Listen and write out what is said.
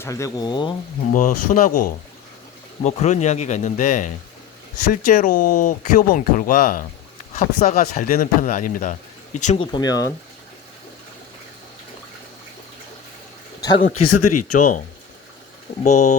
잘 되고 뭐 순하고 뭐 그런 이야기가 있는데 실제로 키워본 결과 합사가 잘 되는 편은 아닙니다. 이 친구 보면 작은 기스들이 있죠. 뭐.